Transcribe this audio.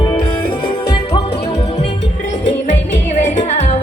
งานคงยุ่งนิดหรือพี่ไม่มีเวลา